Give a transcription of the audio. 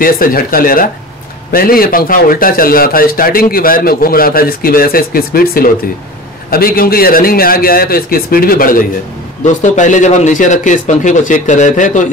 तेज से झटका ले रहा है। पहले ये पंखा उल्टा चल रहा था, स्टार्टिंग की वायर में घूम रहा था, जिसकी वजह से इसकी स्पीड स्लो थी। अभी क्योंकि ये रनिंग में आ गया है तो इसकी स्पीड भी बढ़ गई है। दोस्तों, पहले जब हम नीचे रख के इस पंखे को चेक कर रहे थे तो